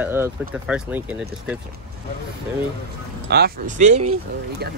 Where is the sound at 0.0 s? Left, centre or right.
Centre.